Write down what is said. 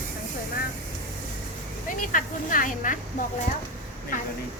หนังสวยมาก ไม่มีขาดทุนค่ะเห็นไหมบอกแล้ว นี่ตัวนี้